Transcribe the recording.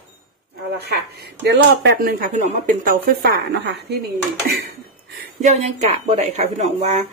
เอาละค่ะ เดี๋ยวรอแป๊บหนึ่งค่ะพี่น้อง มาเป็นเตาไฟฟ้าเนาะค่ะ ทีนี้ เดี๋ยวยังกะบ่ได้ค่ะพี่น้องว่า